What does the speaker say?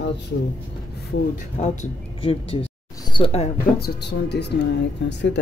How to fold, how to drape this. So I am going to turn this now. You can see that.